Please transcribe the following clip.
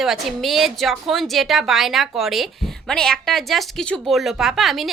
পাচ্ছি মেয়ে যখন যেটা বায়না করে, মানে একটা জাস্ট কিছু বললো, পাপা আমি না।